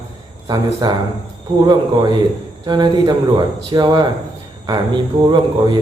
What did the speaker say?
3.3 ผู้ร่วมก่อเหตุ เจ้าหน้าที่ตำรวจเชื่อว่าอาจมีผู้ร่วมก่อเหตุ